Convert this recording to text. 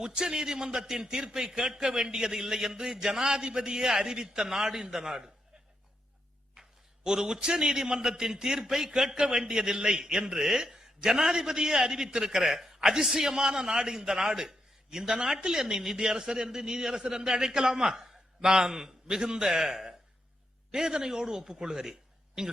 உச்ச நீதிமன்றத்தின் தீர்ப்பை கேட்க வேண்டியது இல்லை என்று ஜனாதிபதியே அறிவித்த நாடு இந்த நாடு. ஒரு உச்ச நீதிமன்றத்தின் தீர்ப்பை கேட்க வேண்டியதில்லை என்று ஜனாதிபதியே அறிவித்திருக்கிற அதிசயமான நாடு இந்த நாடு. இந்த நாட்டில் என்னை நீதியரசர் என்று அழைக்கலாமா? நான் மிகுந்த வேதனையோடு ஒப்புக்கொள்கிறேன். நீங்கள்.